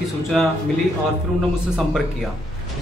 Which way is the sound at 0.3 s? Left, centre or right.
Centre.